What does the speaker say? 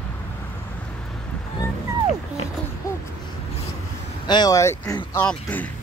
Anyway,